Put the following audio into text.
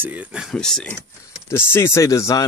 See it. Let me see. The seats say design.